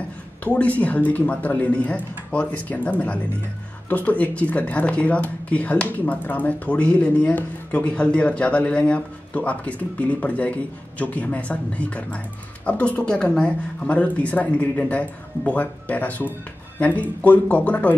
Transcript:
थोड़ी सी हल्दी की मात्रा लेनी है और इसके अंदर मिला लेनी है। दोस्तों एक चीज़ का ध्यान रखिएगा कि हल्दी की मात्रा हमें थोड़ी ही लेनी है, क्योंकि हल्दी अगर ज़्यादा ले लेंगे आप तो आपकी स्किन पीली पड़ जाएगी, जो कि हमें ऐसा नहीं करना है। अब दोस्तों क्या करना है, हमारा जो तीसरा इंग्रेडिएंट है वो है पैरासूट, यानी कि कोई कोकोनट ऑयल।